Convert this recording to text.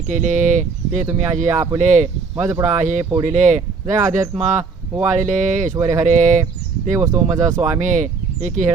केले ते तुम्ही आजी आपले मजपुडा हे फोडिले जय अध्यात्मा वाळिले ईश्वरे हरे ते वस्तू मज स्वामी एकी.